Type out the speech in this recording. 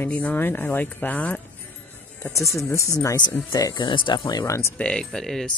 I like that. But this is nice and thick, and this definitely runs big, but it is